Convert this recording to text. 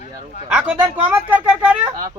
આખો દાન કોમ જ કર કર કર્યો.